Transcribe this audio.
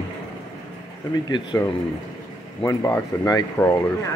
Let me get some one box of Nightcrawlers.